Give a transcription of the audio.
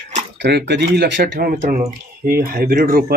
तर कधीही लक्षात ठेवा मित्रांनो, हे हायब्रिड रोपं.